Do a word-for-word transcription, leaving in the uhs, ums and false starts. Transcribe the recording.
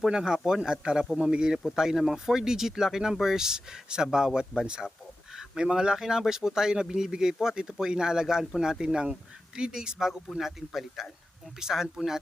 Po ng hapon at tara po, mamigay na po tayo ng mga four-digit lucky numbers sa bawat bansa po. May mga lucky numbers po tayo na binibigay po at ito po inaalagaan po natin ng three days bago po natin palitan. Umpisahan po natin.